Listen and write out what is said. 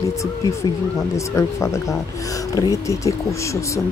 To be for you on this earth, Father God.